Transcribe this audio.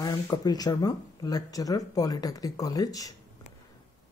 I am Kapil Sharma, lecturer, Polytechnic College.